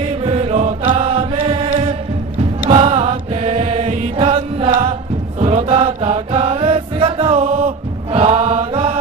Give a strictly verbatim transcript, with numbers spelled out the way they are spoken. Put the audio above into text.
ームのため待っていたんだ。その戦う姿を。